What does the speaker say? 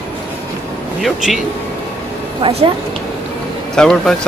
You're cheating. What is it? Tower by